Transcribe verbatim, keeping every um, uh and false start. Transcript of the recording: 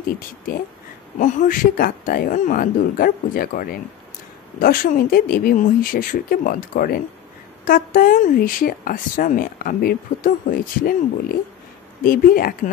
তিথিতে মহর্ষি কাত্যায়ন মা দুর্গার পূজা করেন। দশমীতে দেবী মহিষাসুরকে বধ করেন। কাত্যায়ন ঋষির আশ্রমে আবির্ভূত হয়েছিলেন বলেই দেবীর এক।